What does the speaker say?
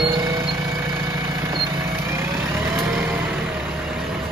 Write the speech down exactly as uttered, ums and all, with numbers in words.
(no speech)